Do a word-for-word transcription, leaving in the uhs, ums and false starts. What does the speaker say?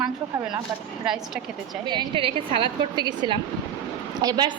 মাংস খাবে না, বাট রাইসটা খেতে চাই। বিরিয়ানিটা রেখে সালাদ করতে গেছিলাম। এবার।